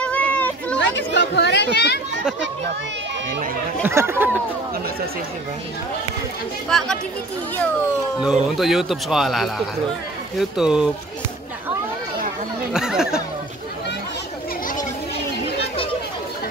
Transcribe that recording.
Lagi sego goreng ya. Enak ya. Ono sosis banget. Pak, kok di video? Loh, untuk YouTube sekolah lah. YouTube.